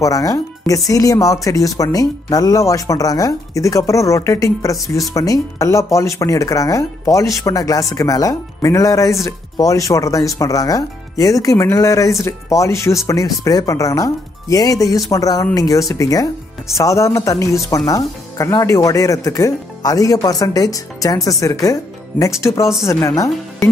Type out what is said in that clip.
போகிறாங்க. இங்கே சீலியம் oxide use பண்ணி நல்லா வாஷ் பண்ணுறாங்க. இதுக்கப்புறம் rotating press use பண்ணி நல்லா பாலிஷ் பண்ணி எடுக்கிறாங்க. பாலிஷ் பண்ண கிளாஸுக்கு மேலே மினரலைஸ்டு பாலிஷ் வாட்டர் தான் யூஸ் பண்ணுறாங்க. எதுக்கு மினரலைஸ்டு பாலிஷ் யூஸ் பண்ணி ஸ்ப்ரே பண்ணுறாங்கன்னா, ஏன் இதை யூஸ் பண்ணுறாங்கன்னு நீங்கள் யோசிப்பீங்க. சாதாரண தண்ணி யூஸ் பண்ணால் கண்ணாடி உடையறதுக்கு அதிக பர்சன்டேஜ் சான்சஸ் இருக்குது. நெக்ஸ்ட் ப்ராசஸ் என்னென்னா,